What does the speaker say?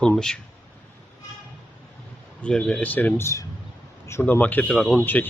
Yapılmış. Güzel bir eserimiz. Şurada maketi var, onu çekeyim.